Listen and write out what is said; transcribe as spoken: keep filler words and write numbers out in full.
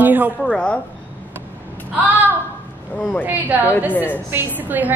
Can you help her up? Oh! Oh my There you go. Goodness. This is basically her.